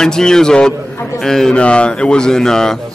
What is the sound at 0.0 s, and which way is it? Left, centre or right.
Speech, centre.